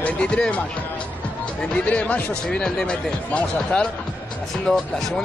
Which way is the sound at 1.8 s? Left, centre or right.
Centre.